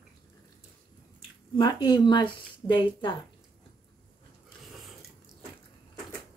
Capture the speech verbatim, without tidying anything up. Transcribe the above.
Maimas data.